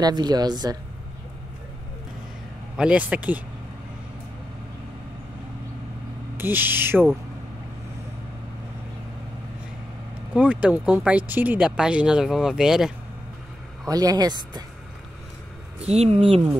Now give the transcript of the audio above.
Maravilhosa. Olha essa aqui. Que show. Curtam, compartilhem da página da Vovó Vera. Olha esta. Que mimo.